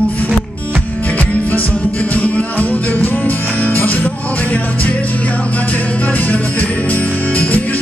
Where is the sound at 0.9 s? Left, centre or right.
Left.